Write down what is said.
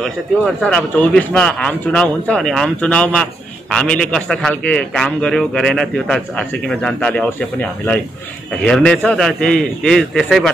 त्यो अनुसार अब 24मा आम चुनाव हुन्छ अनि आम चुनावमा हामीले कस्ता खालके काम गर्यो गरेन त्यो त सिक्किमे जनताले अवश्य पनि हामीलाई हेर्नेछ र त्यसैबाट।